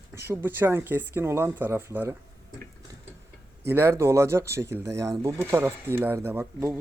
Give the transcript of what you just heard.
Şu bıçağın keskin olan tarafları ileride olacak şekilde, yani bu bu tarafta ileride, bak bu.